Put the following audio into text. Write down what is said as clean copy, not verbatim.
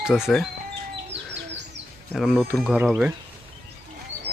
আছে, এখন নতুন ঘর হবে।